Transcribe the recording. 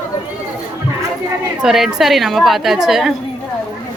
So red saree நம்ம பார்த்தாச்சு.